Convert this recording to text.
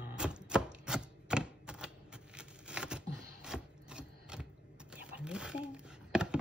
เดี๋ยวมันนิดนึง